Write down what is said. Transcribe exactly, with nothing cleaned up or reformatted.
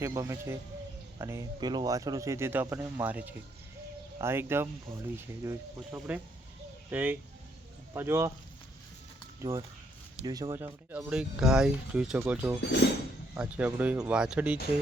બમે છે અને પેલો વાછરડો છે તે તો આપણને મારે છે. આ એકદમ ભોલી છે, જોઈ શકો છો આપણે. તે જો જો જોઈ શકો છો આપણે આપણી ગાય જોઈ શકો છો. આ છે આપણી વાછડી છે.